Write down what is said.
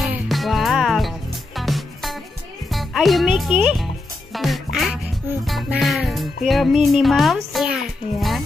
Wow. Are you Mickey? You're Minnie Mouse? Yeah. Yeah.